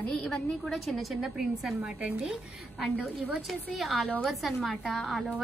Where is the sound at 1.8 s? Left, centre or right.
Right.